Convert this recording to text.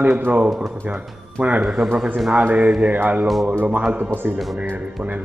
Y otro profesional. Bueno, el deseo profesional es llegar lo más alto posible con el.